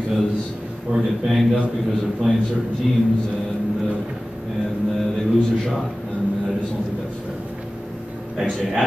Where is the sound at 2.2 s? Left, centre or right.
Centre.